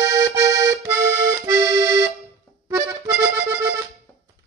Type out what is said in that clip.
(no speech)